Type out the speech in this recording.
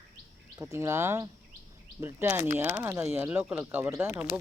பார்த்தீங்களா, பிரிட்டானியா அந்த yellow colour cover தான் ரொம்ப.